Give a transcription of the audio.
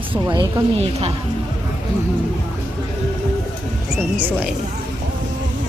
สวยก็มีค่ะ เสริมสวย